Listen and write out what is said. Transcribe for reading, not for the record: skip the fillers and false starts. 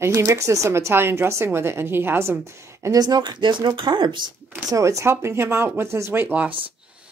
And he mixes some Italian dressing with it, and he has them. And there's no carbs. So it's helping him out with his weight loss.